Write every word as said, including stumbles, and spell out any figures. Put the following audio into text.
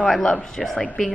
I loved just like being